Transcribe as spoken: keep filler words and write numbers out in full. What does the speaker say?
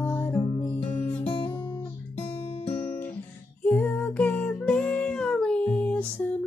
Of me. You gave me a reason.